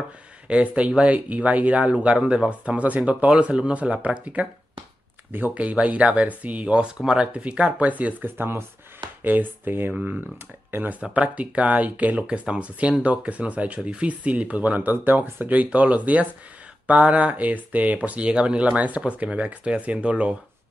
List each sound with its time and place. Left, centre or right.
0.5 s speech: centre